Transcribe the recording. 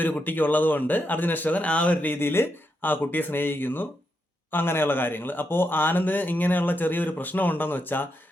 ഒരു കുട്ടിക്ക് ഉള്ളത് കൊണ്ട് അർജുൻ അശോകൻ ആ ഒരു രീതിയിൽ ആ കുട്ടിയെ സ്നേഹിക്കുന്നു, അങ്ങനെയുള്ള കാര്യങ്ങൾ. അപ്പോൾ ആനന്ദിന് ഇങ്ങനെയുള്ള ചെറിയൊരു പ്രശ്നമുണ്ടെന്ന് വെച്ചാൽ